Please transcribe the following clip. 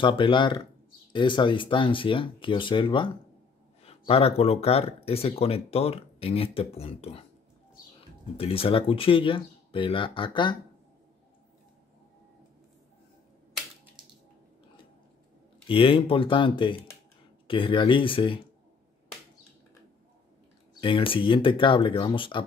A pelar esa distancia que observa para colocar ese conector en este punto. Utiliza la cuchilla, pela acá. Y es importante que realice en el siguiente cable que vamos a